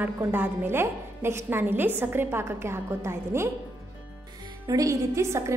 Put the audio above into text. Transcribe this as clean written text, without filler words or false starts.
ಮಾಡ್ಕೊಂಡಾದಮೇಲೆ next ನಾನಿಲ್ಲಿ ಸಕ್ಕರೆ ಪಾಕಕ್ಕೆ ಹಾಕೋತಾ ಇದ್ದೀನಿ. ನೋಡಿ, ಈ ರೀತಿ ಸಕ್ಕರೆ.